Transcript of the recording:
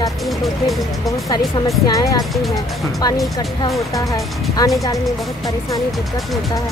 आती है तो उसमें बहुत सारी समस्याएं आती हैं, पानी इकट्ठा होता है, आने जाने में बहुत परेशानी दिक्कत होता है।